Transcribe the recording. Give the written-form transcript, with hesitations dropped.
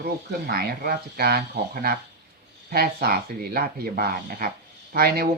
รูปเครื่องหมายราชการของคณะ แพทยศาสตร์ศิริราชพยาบาลนะครับ ภายในวง